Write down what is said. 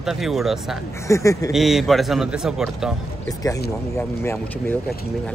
Figurosa. Y por eso no te soportó. Es que, ay, no, amiga, me da mucho miedo que aquí me vean.